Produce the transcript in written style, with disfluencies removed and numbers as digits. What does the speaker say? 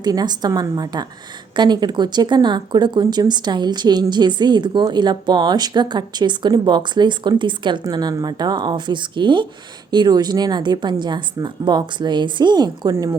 తినేస్తామన్నమాట. కానీ ఇక్కడికి వచ్చాక నాకు కూడా కొంచెం స్టైల్ చేంజ్ చేసి ఇదిగో ఇలా పాష్గా కట్ చేసుకొని బాక్స్లో వేసుకొని తీసుకెళ్తున్నాను అనమాట ఆఫీస్కి. ఈరోజు నేను అదే పని చేస్తున్నా. బాక్స్లో వేసి కొన్ని.